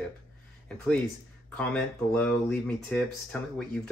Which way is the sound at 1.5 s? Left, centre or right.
Centre.